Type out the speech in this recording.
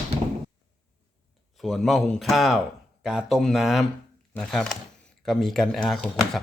ส่วนหม้อหุงข้าว กาต้มน้ำนะครับ ก็มีกันอาของคุณศัก